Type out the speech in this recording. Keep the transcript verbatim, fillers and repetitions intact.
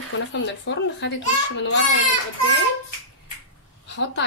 الكنافه من الفرن خدت وش من ورا ومن قدام. هحط.